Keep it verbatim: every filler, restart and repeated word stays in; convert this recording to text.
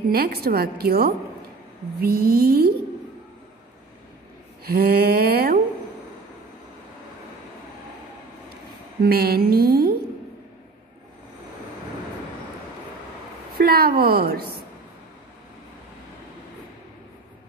Next વાક્ય, we have many flowers.